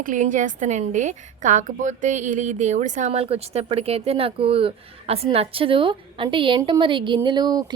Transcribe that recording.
Clean చేస్తానండి. కాకపోతే ఈ దేవుడి సామాన్లకు వచ్చేటప్పటికైతే నాకు అసలు నచ్చదు. అంటే ఏంటో మరి గిన్నెలు.